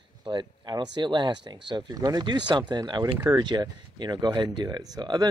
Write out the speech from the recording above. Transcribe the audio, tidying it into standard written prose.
But I don't see it lasting. So if you're going to do something, I would encourage you, go ahead and do it. So other